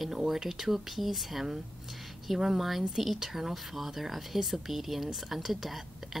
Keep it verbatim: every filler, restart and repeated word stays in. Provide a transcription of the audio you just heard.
In order to appease him, he reminds the Eternal Father of his obedience unto death.